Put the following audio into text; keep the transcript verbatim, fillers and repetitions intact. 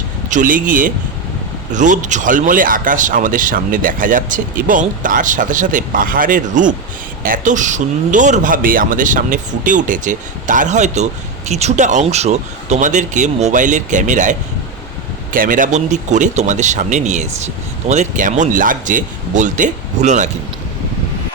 চলে গিয়ে রোদ ঝলমলে আকাশ আমাদের সামনে দেখা যাচ্ছে এবং তার সাথে সাথে পাহাড়ের রূপ এত সুন্দরভাবে আমাদের সামনে ফুটে উঠেছে, তার হয়তো কিছুটা অংশ তোমাদেরকে মোবাইলের ক্যামেরায় ক্যামেরাবন্দি করে তোমাদের সামনে নিয়ে এসেছি। তোমাদের কেমন লাগছে বলতে ভুলো না কিন্তু।